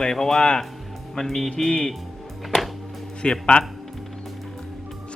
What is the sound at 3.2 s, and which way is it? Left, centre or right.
Speech, left.